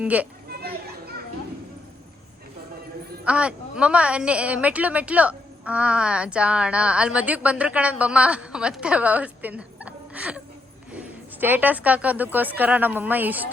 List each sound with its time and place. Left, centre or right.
0.0 s a woman's voice: centre
0.4 s children playing: right
3.2 s a woman's voice: centre